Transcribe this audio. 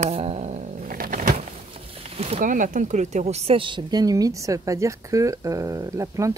Il faut quand même attendre que le terreau sèche bien humide. Ça ne veut pas dire que la plante